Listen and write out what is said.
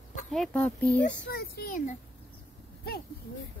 Hey, puppies.